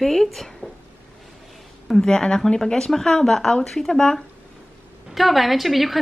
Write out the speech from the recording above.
ואנחנו ניפגש מחר ב outfit הבא. טוב, האמת שבדיוק.